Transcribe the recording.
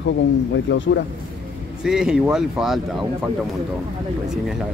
Con el clausura. Sí, igual falta, aún falta un montón. Recién es la